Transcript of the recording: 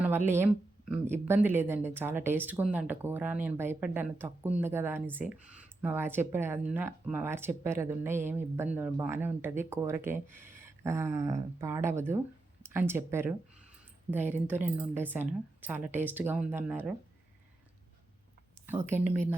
దానివల్ల ఏం ఇబ్బంది లేదండి. చాలా టేస్ట్గా ఉందంట కూర. నేను భయపడ్డాను తక్కువ ఉంది కదా అనేసి. మా వారు చెప్పారు అది ఉన్న ఏం ఇబ్బంది, బాగానే ఉంటుంది కూరకి, పాడవదు అని చెప్పారు. ధైర్యంతో నేను వండేసాను. చాలా టేస్ట్గా ఉందన్నారు. ఓకే అండి, మీరు.